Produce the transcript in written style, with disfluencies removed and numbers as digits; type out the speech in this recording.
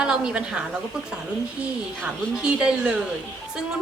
ถ้าเรามีปัญหาเราก็ปรึกษารุ่นพี่ถามรุ่นพี่ได้เลย ซึ่งรุ่น